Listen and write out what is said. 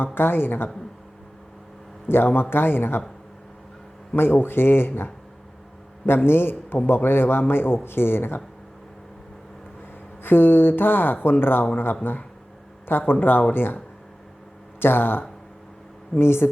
ใกล้นะครับ อย่าเอามาใกล้นะครับ ไม่โอเคนะ แบบนี้ผมบอกได้เลยว่าไม่โอเคนะครับ คือถ้าคนเรานะครับนะ ถ้าคนเราเนี่ย จะ มีส